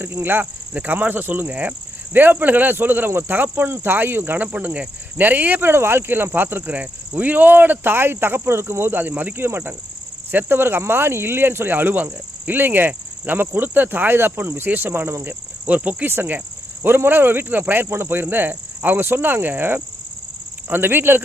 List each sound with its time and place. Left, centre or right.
0.0 s speech: right
15.2 s speech: right